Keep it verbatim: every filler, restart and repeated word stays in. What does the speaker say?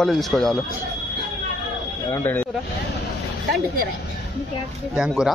తీసుకో చాలు. ఏం కూర?